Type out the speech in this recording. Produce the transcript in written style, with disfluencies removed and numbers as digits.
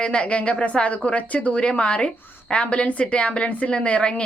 ഗംഗപ്രസാദ് കുറച്ച് ദൂരെ മാറി ആംബുലൻസ് ഇട്ട് ആംബുലൻസിൽ നിന്ന് ഇറങ്ങി.